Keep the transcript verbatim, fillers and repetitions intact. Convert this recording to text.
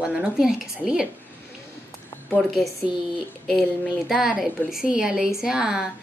Cuando no tienes que salir. Porque si el militar, el policía, le dice, ah,